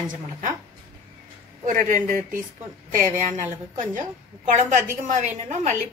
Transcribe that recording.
காஞ்ச மிளகாய் ஒரு 2 டீஸ்பூன் தேவையான அளவு. கொஞ்சம் குழம்பு அதிகமாக வேணும்னா மல்லி.